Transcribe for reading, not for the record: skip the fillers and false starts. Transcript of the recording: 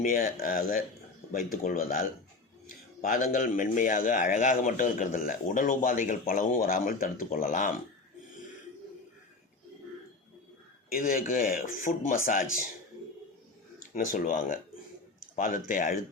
மென்மையாக வைத்துக்கொள்வதால் பாதங்கள் மென்மையாக அழகாக மட்டும் இருக்கிறதில்ல, உடல் உபாதைகள் பலவும் வராமல் தடுத்து கொள்ளலாம். இதுக்கு ஃபுட் மசாஜ்னு சொல்லுவாங்க. பாதத்தை.